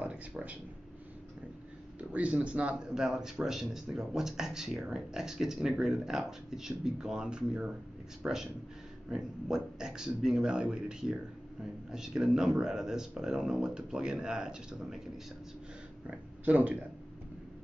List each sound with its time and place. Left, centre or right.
0.0 s a sound: right
2.0 s speech: right
16.1 s speech: right